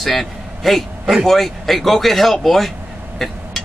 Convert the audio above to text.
Saying, hey, boy, hey, go get help, boy. And